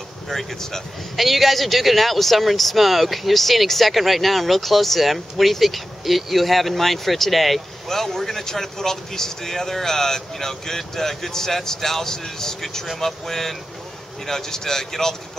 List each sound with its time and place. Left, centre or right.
0.3 s speech: centre
1.1 s speech: centre